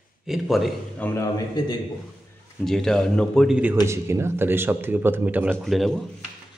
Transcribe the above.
এরপরে আমরা মেপে দেখব যে এটা 90 ডিগ্রি হয়েছে কিনা। তাহলে সব থেকে প্রথমে এটা আমরা খুলে নেব।